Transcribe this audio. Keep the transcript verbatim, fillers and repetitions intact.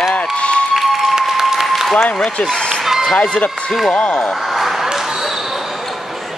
Catch. Flying Wrenches ties it up two all.